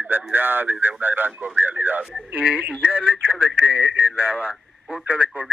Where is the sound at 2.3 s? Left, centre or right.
Right.